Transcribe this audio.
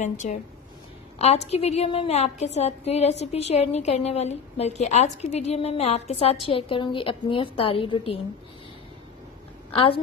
Adventure. आज की video में मैं आपके साथ कोई रेसिपी शेयर नहीं करने वाली, बल्कि आज की वीडियो में मैं आपके साथ शेयर करूंगी अपनी अफ्तारी रूटीन। आज।